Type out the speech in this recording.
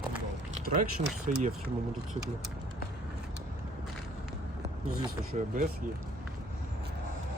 Traction, все є в цьому мотоциклі. Ну, звісно, що ABS є.